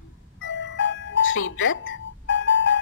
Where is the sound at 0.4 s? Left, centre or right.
Left.